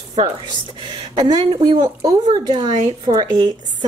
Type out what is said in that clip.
First, and then we will overdye for a